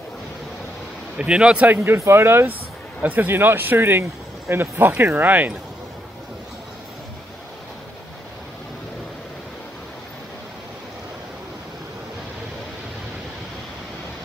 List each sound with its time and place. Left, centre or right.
1.1 s speech: centre
1.8 s speech: right